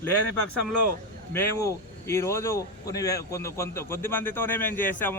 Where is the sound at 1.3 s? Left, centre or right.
Centre.